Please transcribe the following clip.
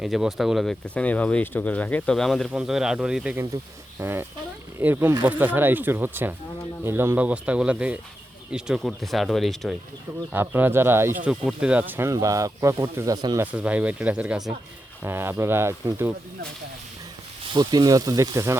এই যে বস্তাগুলো দেখতেছেন, এভাবে স্টোর করে রাখে। তবে আমাদের পঞ্চগড়ের আটোয়ারীতে কিন্তু এরকম বস্তা ছাড়া স্টোর হচ্ছে না। এই লম্বা বস্তাগুলোতে স্টোর করতেছে আটোয়ারী স্টোরে। আপনারা যারা স্টোর করতে যাচ্ছেন বা ক্রয় করতে যাচ্ছেন মেসেজ ভাই ভাই ট্রেডার্সের কাছে, আপনারা কিন্তু প্রতিনিয়ত দেখতেছেন।